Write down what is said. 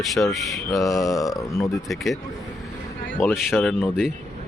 বলেশ্বর নদী থেকে, বলেশ্বরের নদী।